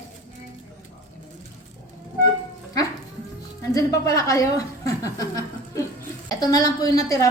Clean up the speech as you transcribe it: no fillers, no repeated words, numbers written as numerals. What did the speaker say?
Ah, nandyan pa pala kayo. Ito na lang po yung natira.